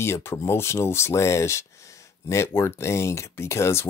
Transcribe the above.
A promotional slash network thing, because